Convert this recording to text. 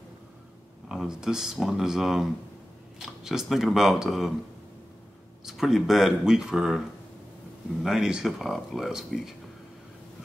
This one is just thinking about it's a pretty bad week for 90s hip hop last week.